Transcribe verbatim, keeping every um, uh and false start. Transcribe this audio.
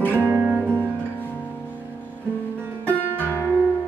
(no speech)